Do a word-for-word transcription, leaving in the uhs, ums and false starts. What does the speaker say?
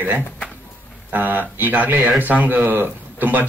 ಇದೆ. ಆ, ಈಗಾಗಲೇ ಎರಡು ಸಾಂಗ್ ತುಂಬಾ.